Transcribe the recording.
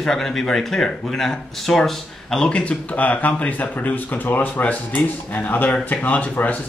Are going to be very clear. We're going to source and look into companies that produce controllers for SSDs and other technology for SSDs.